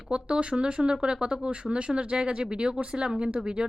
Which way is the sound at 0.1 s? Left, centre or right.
Right.